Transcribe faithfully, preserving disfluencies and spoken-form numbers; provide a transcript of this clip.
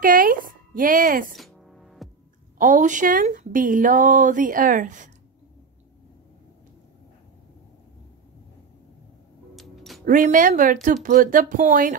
Case? Yes. Ocean below the earth. Remember to put the point.